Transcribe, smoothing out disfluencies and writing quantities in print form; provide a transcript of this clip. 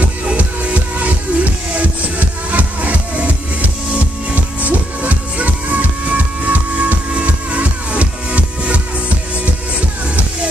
We won by a landslide.